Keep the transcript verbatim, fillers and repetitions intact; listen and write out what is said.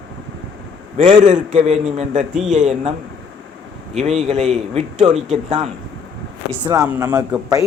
வேறு இருக்க வேண்டும் என்ற தீய எண்ணம், இவைகளை விட்டொழிக்கத்தான் இஸ்லாம் நமக்கு பயிற்சி.